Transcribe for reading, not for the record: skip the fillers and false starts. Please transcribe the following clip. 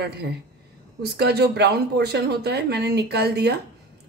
है, उसका जो ब्राउन पोर्शन होता है मैंने निकाल दिया।